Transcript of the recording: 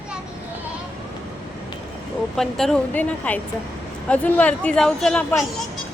Open तर होऊ दे ना खायचं. अजून वरती जाऊ, चल आपण.